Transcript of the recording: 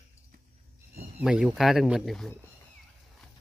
ไม้ยูคาทั้งหมดนี่พี่น้อง